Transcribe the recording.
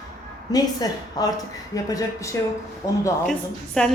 Neyse artık yapacak bir şey yok. Onu da aldım. Kız sen.